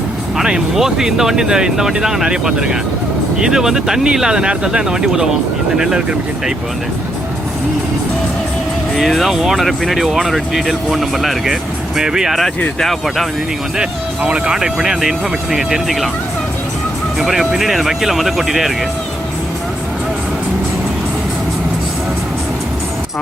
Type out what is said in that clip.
ஆனால் மோஸ்ட்லி இந்த வண்டி தாங்க நிறைய பார்த்துருக்கேன். இது வந்து தண்ணி இல்லாத நேரத்தில் தான் இந்த வண்டி உதவும். இந்த நெல் இருக்கிற மிஷின் டைப் வந்து இதுதான் ஓனர். பின்னாடி owner detail, phone நம்பர்லாம் இருக்குது. மேபி யாராச்சும் தேவைப்பட்டால் வந்து நீங்கள் வந்து அவங்கள காண்டாக்ட் பண்ணி அந்த இன்ஃபர்மேஷன் நீங்கள் தெரிஞ்சுக்கலாம். இங்கே பாருங்க, பின்னாடி அந்த வக்கீலை வந்து கொட்டிகிட்டே இருக்குது.